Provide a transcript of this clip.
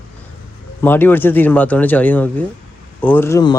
മടി പിടിച്ച് തിരുമ്പാത്തോണ്ട് ചളി നോക്ക്. ഒരു.